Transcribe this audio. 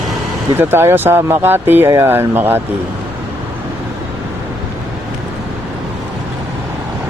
Dito tayo sa Makati. Ayan, Makati.